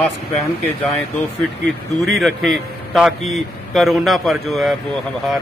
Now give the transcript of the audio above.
Mask पहन के जाएं, 2 फीट की दूरी रखें, ताकि कोरोना पर जो है वो हम हार।